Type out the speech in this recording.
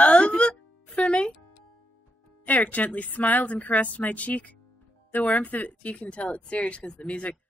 For me? Eric gently smiled and caressed my cheek. The warmth of it, you can tell it's serious because the music.